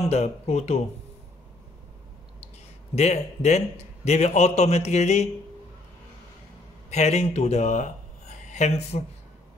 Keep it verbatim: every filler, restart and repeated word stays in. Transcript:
The Bluetooth. They, then they will automatically pairing to the handphone.